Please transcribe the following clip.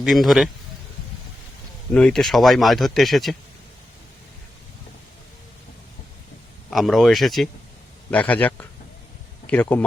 দিন ধরে নদীতে সবাই মাছ ধরতে এসেছে, আমরাও এসেছি। দেখা যাক কীরকম।